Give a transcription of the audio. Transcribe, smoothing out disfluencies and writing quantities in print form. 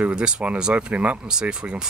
Do with this one is open him up and see if we can